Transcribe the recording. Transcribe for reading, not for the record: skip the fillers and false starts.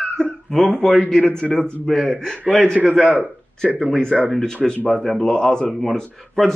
But before you get into this, man, go ahead and check us out. Check the links out in the description box down below. Also, if you want to further